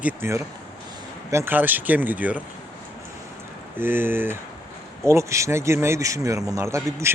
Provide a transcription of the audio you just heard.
Gitmiyorum. Ben karışık yem gidiyorum. Oluk işine girmeyi düşünmüyorum bunlarda. Bir bu.